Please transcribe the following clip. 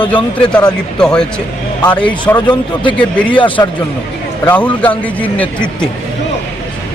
ষড়যন্ত্রে তারা লিপ্ত হয়েছে। আর এই ষড়যন্ত্র থেকে বেরিয়ে আসার জন্য রাহুল গান্ধীজির নেতৃত্বে।